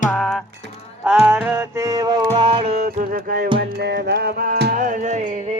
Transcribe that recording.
आरती ववाळू तुझ कैवल्य धामा जय.